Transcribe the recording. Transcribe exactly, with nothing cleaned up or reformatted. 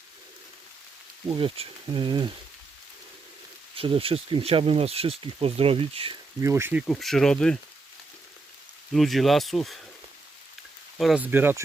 Mówię, yy, przede wszystkim chciałbym Was wszystkich pozdrowić, miłośników przyrody, ludzi lasów oraz zbieraczy.